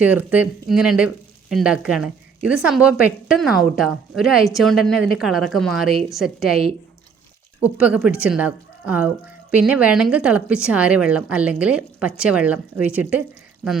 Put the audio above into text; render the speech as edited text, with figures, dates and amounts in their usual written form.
ചേർത്ത് ഇങ്ങനെ ഉണ്ടാക്കുകയാണ്. ഇത് സംഭവം പെട്ടെന്നാവും കേട്ടോ. ഒരാഴ്ച കൊണ്ട് തന്നെ അതിന്റെ കളറൊക്കെ മാറി സെറ്റായി ഉപ്പൊക്കെ പിടിച്ചുണ്ടാവും ആവും. പിന്നെ വേണമെങ്കിൽ തിളപ്പിച്ചാറിയ വെള്ളം അല്ലെങ്കിൽ പച്ചവെള്ളം ഒഴിച്ചിട്ട്.